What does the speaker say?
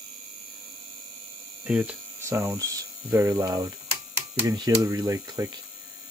It sounds very loud. You can hear the relay click.